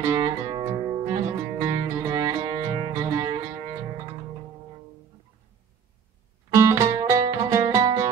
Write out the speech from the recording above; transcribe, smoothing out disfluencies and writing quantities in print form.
(no speech)